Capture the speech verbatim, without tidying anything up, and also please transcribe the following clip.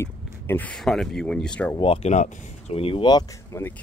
In front of you when you start walking up. So when you walk, when the